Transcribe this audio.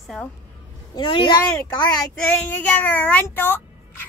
So, you know when you got in a car accident, you get a rental.